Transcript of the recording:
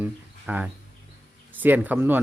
เซียนคำนวณ